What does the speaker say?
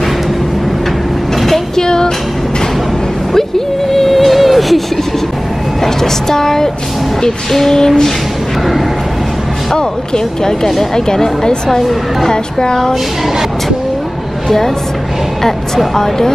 Thank you. Wee-hee. Let's just start. It in. Oh, okay, I get it, I get it. I just want hash brown, 2, yes, add to order.